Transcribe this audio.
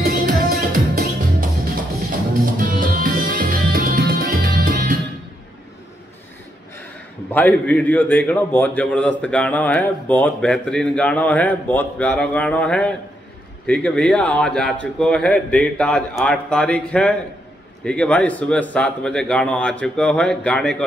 भाई वीडियो देखना, बहुत जबरदस्त गाना है, बहुत बेहतरीन गाना है, बहुत प्यारा गाना है। ठीक है भैया, आज आ चुको है, डेट आज 8 तारीख है। ठीक है भाई, सुबह 7 बजे गाना आ चुका है। गाने को